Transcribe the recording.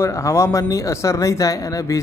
હવામાનની અસર નહીં થાય અને ભેજ.